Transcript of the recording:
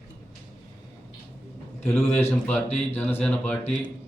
Telugu Desam party, Janasena party.